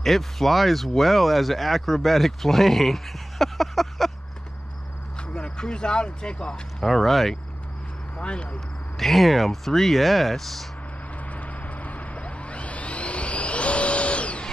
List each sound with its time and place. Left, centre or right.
0.0 s speech: centre
5.1 s speech: left
6.9 s speech: centre
8.2 s speech: left
8.9 s speech: centre
11.1 s a sound: left